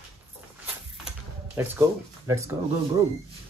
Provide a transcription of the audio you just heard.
Let's go, let's go, go, go.